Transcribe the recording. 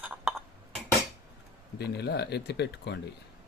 దీన్ని ఇలా ఎత్తి పెట్టుకోండి.